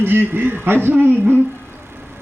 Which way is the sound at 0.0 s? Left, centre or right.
Right.